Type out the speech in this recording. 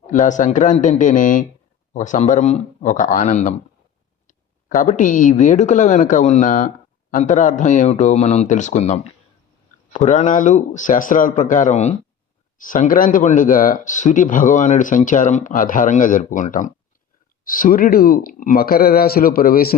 ఇలా సంక్రాంతి అంటేనే ఒక సంబరం, ఒక ఆనందం. కాబట్టి ఈ వేడుకల వెనుక ఉన్న అంతరార్థం ఏమిటో మనం తెలుసుకుందాం. పురాణాలు, శాస్త్రాల ప్రకారం సంక్రాంతి పండుగ సూర్య భగవానుడి సంచారం ఆధారంగా జరుపుకుంటాం. సూర్యుడు మకర రాశిలో.